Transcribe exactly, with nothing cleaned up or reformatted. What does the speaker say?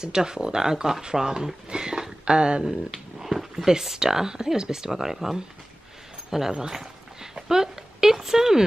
It's a duffel that I got from um, Bicester. I think it was Bicester I got it from. Whatever. But it's um.